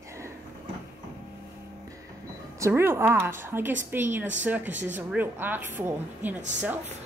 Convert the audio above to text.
It's a real art. I guess being in a circus is a real art form in itself.